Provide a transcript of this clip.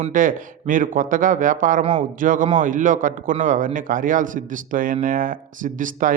ఉంటే మీరు కొత్తగా వ్యాపారమో, ఉద్యోగమో, ఇల్లు కట్టుకున్నవి అవన్నీ కార్యాలు సిద్ధిస్తాయి.